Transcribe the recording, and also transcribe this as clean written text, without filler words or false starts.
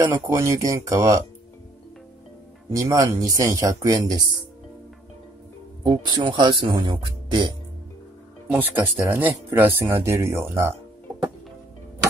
らの購入原価は22,100円です。オークションハウスの方に送って、もしかしたらね、プラスが出るような。